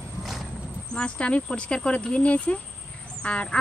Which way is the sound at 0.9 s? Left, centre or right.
Left.